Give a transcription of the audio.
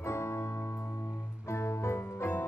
(no speech)